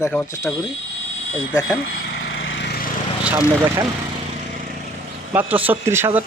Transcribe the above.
দেখাবার চেষ্টা করি। এই যে দেখেন, সামনে দেখেন, মাত্র 36,000।